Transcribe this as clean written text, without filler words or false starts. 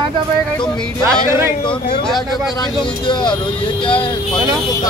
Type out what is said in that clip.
तो मीडिया के तरह न्यूज़ ये क्या है?